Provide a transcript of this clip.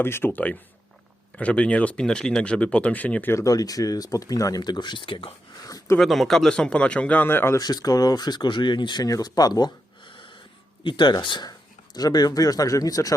Tutaj, żeby nie rozpinać linek, żeby potem się nie pierdolić z podpinaniem tego wszystkiego. Tu wiadomo, kable są ponaciągane, ale wszystko żyje, nic się nie rozpadło. I teraz, żeby wyjąć nagrzewnicę, trzeba